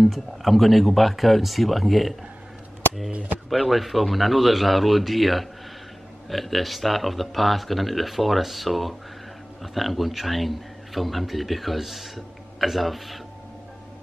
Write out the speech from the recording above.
I'm going to go back out and see what I can get wildlife filming. I know there's a roe deer at the start of the path going into the forest, so I think I'm going to try and film him today because, as I've